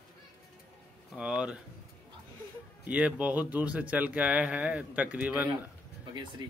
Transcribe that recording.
और ये बहुत दूर से चल के आए हैं, तकरीबन बगेसरी।